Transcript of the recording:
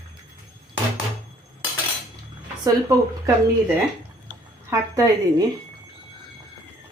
ಸ್ವಲ್ಪ ಉಪ್ಪು ಕಮ್ಮಿ ಇದೆ, ಹಾಕ್ತಾ ಇದ್ದೀನಿ.